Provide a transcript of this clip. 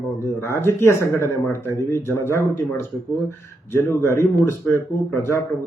ಒಂದು ರಾಜಕೀಯ ಸಂಘಟನೆ ಮಾಡ್ತಾ ಇದ್ದೀವಿ. ಜನಜಾಗೃತಿ ಮಾಡಿಸ್ಬೇಕು, ಜನರಿಗೆ ಅರಿವು ಮೂಡಿಸ್ಬೇಕು, ಪ್ರಜಾಪ್ರಭುತ್ವ.